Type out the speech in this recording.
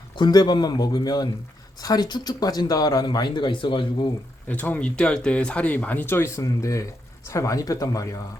군대밥만 먹으면 살이 쭉쭉 빠진다라는 마인드가 있어가지고 처음 입대할 때 살이 많이 쪄 있었는데 살 많이 뺐단 말이야.